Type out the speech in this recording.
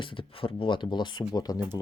Пофарбувати, була субота, не було.